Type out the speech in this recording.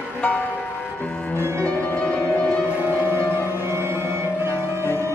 (no speech)